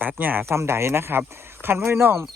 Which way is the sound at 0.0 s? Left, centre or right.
Right.